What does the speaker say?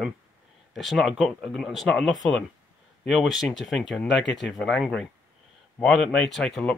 It's not enough for them. They always seem to think you're negative and angry. Why don't they take a look?